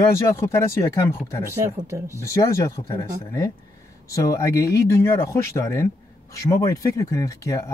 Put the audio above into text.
زیاد خوبتر است یا کم خوبتر است؟ بسیار خوبتر است. بسیار زیاد خوبتر است، نه؟ So اگه این دنیا را خوش دارین، شما باید فکر کنین که.